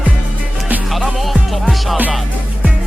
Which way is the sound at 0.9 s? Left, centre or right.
Centre.